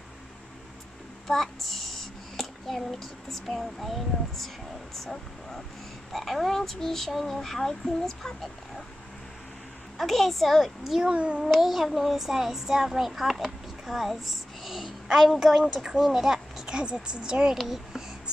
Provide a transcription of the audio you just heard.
But yeah, I'm going to keep this barrel lighting all the time. It's so cool. But I'm going to be showing you how I clean this Poppit now. Okay, so you may have noticed that I still have my Poppit because I'm going to clean it up because it's dirty.